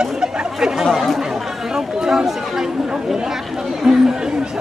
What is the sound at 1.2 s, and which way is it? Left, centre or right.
Chatter, centre.